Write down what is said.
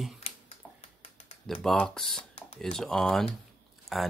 The box is on, and